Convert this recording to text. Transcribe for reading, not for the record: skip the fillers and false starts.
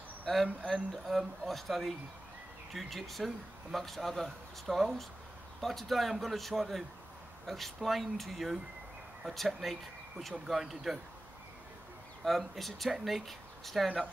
And I study Jiu-Jitsu amongst other styles. But today I'm going to try to explain to you a technique which I'm going to do. It's a technique stand-up.